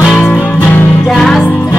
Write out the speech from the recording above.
Just.